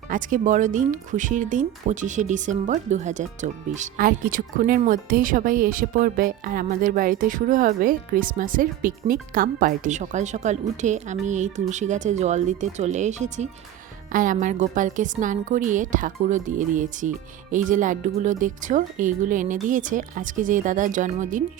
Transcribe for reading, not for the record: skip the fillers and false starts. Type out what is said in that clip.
আজকে বড়দিন, খুশির দিন, 25শে ডিসেম্বর 2024। আর কিছুক্ষণের মধ্যেই সবাই এসে পড়বে আর আমাদের বাড়িতে শুরু হবে ক্রিসমাসের পিকনিক কাম পার্টি। সকাল সকাল উঠে আমি এই তুলসী গাছে জল দিতে চলে এসেছি আর আমার গোপালকে স্নান করিয়ে ঠাকুরও দিয়ে দিয়েছি। এই যে লাড্ডুগুলো দেখছো, এইগুলো এনে দিয়েছে আজকে যে দাদার জন্মদিন।